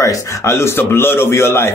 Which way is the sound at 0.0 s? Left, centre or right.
Left.